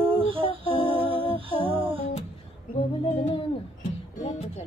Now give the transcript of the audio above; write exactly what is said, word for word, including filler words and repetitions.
What we're living in. Let me tell.